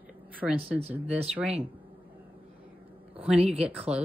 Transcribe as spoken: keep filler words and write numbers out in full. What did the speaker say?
For instance, this ring. When you get close,